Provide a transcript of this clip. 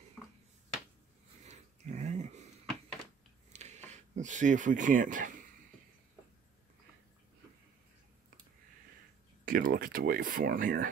All right. Let's see if we can't get a look at the waveform here.